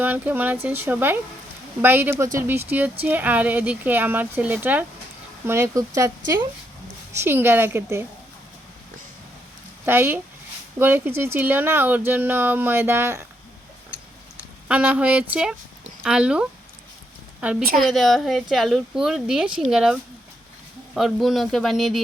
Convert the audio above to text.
কেমন আছেন সবাই? বাইরে প্রচুর বৃষ্টি হচ্ছে, আর এদিকে আমার ছেলেটার মনে খুব চাচ্ছে সিঙ্গারা খেতে, তাই ঘরে কিছু ছিল না, ওর জন্য ময়দা আনা হয়েছে, আলু আর ভিতরে দেওয়া হয়েছে আলুর পুর দিয়ে সিঙ্গারা ওর বোন ওকে বানিয়ে দিয়ে।